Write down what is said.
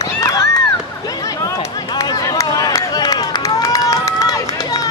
Okay.